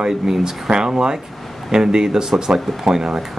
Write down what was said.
Means crown-like, and indeed this looks like the point on a